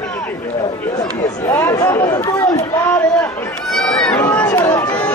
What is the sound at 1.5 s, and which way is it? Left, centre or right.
Chatter, centre.